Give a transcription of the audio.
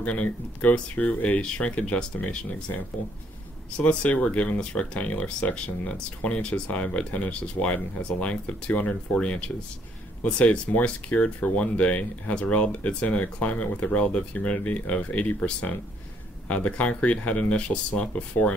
We're going to go through a shrinkage estimation example. So let's say we're given this rectangular section that's 20 inches high by 10 inches wide and has a length of 240 inches. Let's say it's moist cured for one day, it's in a climate with a relative humidity of 80%. The concrete had an initial slump of 4